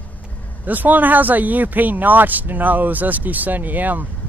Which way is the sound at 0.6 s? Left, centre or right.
Right.